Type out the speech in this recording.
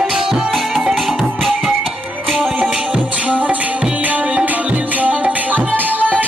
(no speech)